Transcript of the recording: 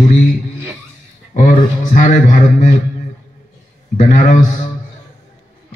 पुरी और सारे भारत में बनारस।